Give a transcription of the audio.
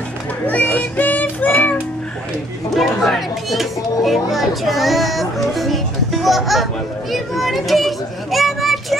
Live well. You want a piece in my trouble seas. Whoa, you want a piece in my trouble.